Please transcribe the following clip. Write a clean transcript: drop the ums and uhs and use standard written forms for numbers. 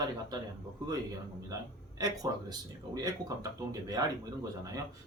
갔다리 하는 거, 그거 얘기하는 겁니다. 에코라 그랬으니까 우리 에코 하면 딱 도는 게 메아리 뭐 이런 거잖아요.